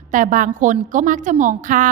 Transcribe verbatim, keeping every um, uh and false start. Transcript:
แต่บางคนก็มักจะมองข้าม